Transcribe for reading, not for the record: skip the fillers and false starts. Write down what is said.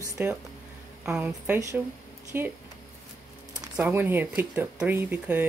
Step facial kit. So I went ahead and picked up three because